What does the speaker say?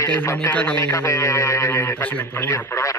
Una mica d'alimentació, però bueno.